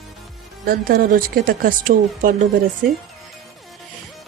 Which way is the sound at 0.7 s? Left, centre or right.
Right.